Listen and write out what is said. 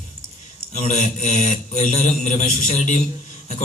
നമ്മുടെ എല്ലാവരും രമേശ് പിഷാരടിയും.